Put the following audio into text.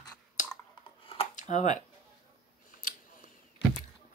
All right.